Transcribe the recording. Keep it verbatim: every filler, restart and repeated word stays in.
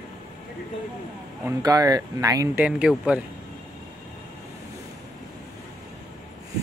उनका nine ten के ऊपर।